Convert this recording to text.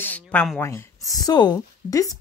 Palm wine. So this